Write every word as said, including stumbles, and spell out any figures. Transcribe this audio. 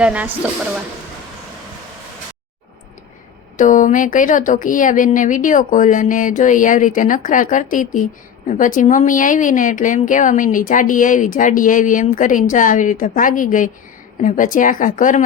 નાસ્તો કરવા. તો મેં કર્યો તો કિયાબેનને વિડીયો કોલ અને જોઈ આવી રીતે નખરા કરતી હતી. પછી મમ્મી આવીને એટલે એમ કહેવા માંડી, જાડી આવી, જાડી આવી, એમ કરીને જા આવી રીતે ભાગી ગઈ. અને પછી આખા ઘરમાં.